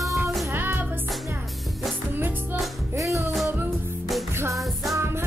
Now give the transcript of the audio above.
Have a snack. It's the mitzvah in the booth because I'm.